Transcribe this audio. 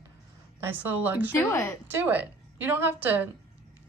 Nice little luxury. Do it. Do it. You don't have to.